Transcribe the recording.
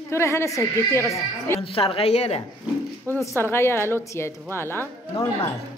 Tura hana sheggi tiɣes. Ur nesserɣay ara. Ur nesserɣay ara l'eau tiède, voilà. Normal.